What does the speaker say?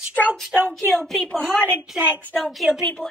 Strokes don't kill people. Heart attacks don't kill people.